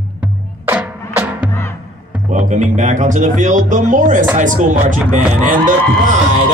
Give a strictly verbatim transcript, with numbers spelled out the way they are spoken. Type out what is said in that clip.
Welcoming back onto the field, the Morris High School Marching Band and the Pride.